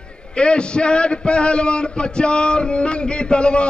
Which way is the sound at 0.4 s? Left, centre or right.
Left.